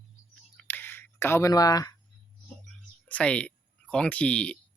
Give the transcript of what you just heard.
ก็เอาเป็นว่าใช้ของที่